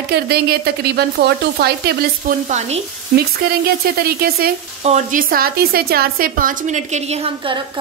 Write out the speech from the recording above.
कर देंगे तकरीबन 4 to 5 table spoon पानी। मिक्स करेंगे अच्छे तरीके से और जी साथ ही से 4 से 5 मिनट के लिए हम